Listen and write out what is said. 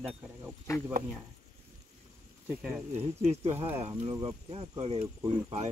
करेगा, वो चीज़ बढ़िया है। ठीक है, यही चीज़ तो है। हम लोग अब क्या करें, कोई उपाय।